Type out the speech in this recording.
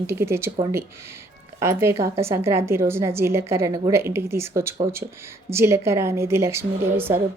ఇంటికి తెచ్చుకోండి. అవే కాక సంక్రాంతి రోజున జీలకర్రను కూడా ఇంటికి తీసుకొచ్చుకోవచ్చు. జీలకర్ర అనేది లక్ష్మీదేవి స్వరూపం.